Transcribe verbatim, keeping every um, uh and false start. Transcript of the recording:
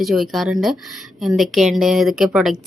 ചോദിക്കാറുണ്ട്, എന്തൊക്കെയുണ്ട്, ഏതൊക്കെ പ്രൊഡക്ട്സ്.